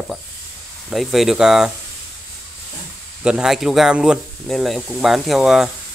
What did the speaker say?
Đấy, về được gần 2 kg luôn, nên là em cũng bán theo.